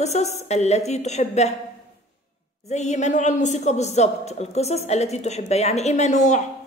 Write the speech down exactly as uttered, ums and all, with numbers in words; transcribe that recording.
القصص التي تحبها، زي ما نوع الموسيقى بالظبط. القصص التي تحبها، يعني إيه ما نوع؟